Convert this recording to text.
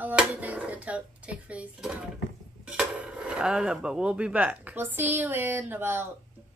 How long do you think it's going to take for these to melt? I don't know, but we'll be back. We'll see you in about